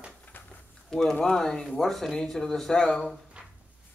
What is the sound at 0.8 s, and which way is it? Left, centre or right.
Speech, centre.